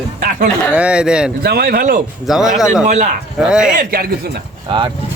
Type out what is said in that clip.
আসলে এই দেন। জামাই ভালো, জামাই ভালো। ময়লা, হ্যাঁ। এই আর কি, আর কিছু না। আর কি।